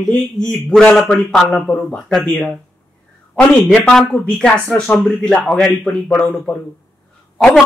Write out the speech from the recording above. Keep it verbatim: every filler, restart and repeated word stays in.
यी बुढालाई पनि पाल्न पर्यो भत्ता दिएर, अनि नेपालको विकास र समृद्धिलाई अगाडि पनि बढाउनु पर्यो। अब।